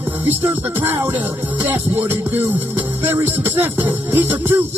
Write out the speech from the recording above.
He stirs the crowd up. That's what he do. Very successful. He's a true.